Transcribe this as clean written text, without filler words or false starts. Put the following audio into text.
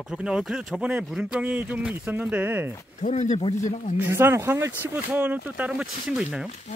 그렇군요. 그래서 저번에 무름병이 좀 있었는데 저는 이제 보지는 않네요. 규산황을 치고서는 또 다른 거 치신 거 있나요?